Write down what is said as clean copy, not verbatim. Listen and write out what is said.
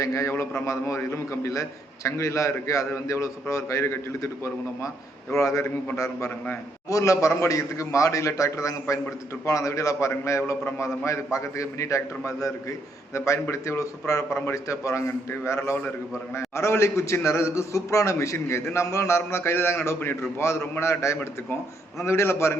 எவ்வளோ பிரமாதமாக ஒரு இரும்பு கம்பியில் சங்கிலிலாம் இருக்குது. அதை வந்து எவ்வளோ சூப்பராக ஒரு கயிறு கட்டி இழுத்துட்டு போகிற மூலமாக எவ்வளோ அழகாக ரிமூவ் பண்ணுறாருன்னு பாருங்களேன். ஊரில் பரம்படிக்கிறதுக்கு மாடு இல்லை டிராக்டர் தாங்க பயன்படுத்திட்டு இருப்போம். அந்த வீடியோவில் பாருங்களேன் எவ்வளோ பிரமாதமாக இது பார்க்கறதுக்கு மினி டிராக்டர் மாதிரி தான் இருக்குது. இதை பயன்படுத்தி எவ்வளோ சூப்பராக பரம்படிச்சுட்டே போகிறாங்கன்ட்டு வேற லெவலில் இருக்குது பாருங்களேன். மரவள்ளி குச்சி நடுறதுக்கு சூப்பரான மிஷின்ங்க இது. நம்மளும் நார்மலாக கையில் தாங்க நடவு பண்ணிட்டு இருப்போம். அது ரொம்ப நேரம் டைம் எடுத்துக்கும். அந்த வீடியோவில் பாருங்க.